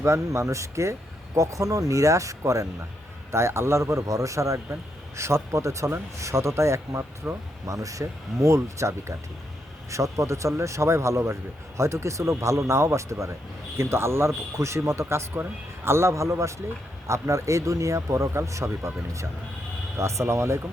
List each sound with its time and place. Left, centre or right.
0.0 s a man's voice: right
7.2 s speech: right
7.7 s a man's voice: right